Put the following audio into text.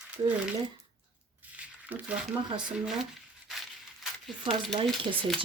Böyle mutfak makasımla bu fazlayı keseceğim.